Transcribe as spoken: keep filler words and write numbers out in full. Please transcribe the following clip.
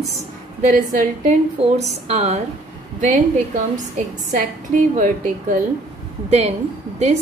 The resultant force R when becomes exactly vertical, then this